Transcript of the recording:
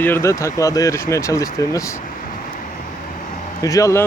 Hayırda, takvada yarışmaya çalıştığımız Yüce Allah'ın.